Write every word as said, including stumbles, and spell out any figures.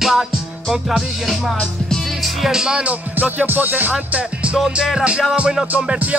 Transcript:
Tupac contra Biggie Smalls. Sí, sí, hermano, los tiempos de antes, donde rapeábamos y nos convertíamos.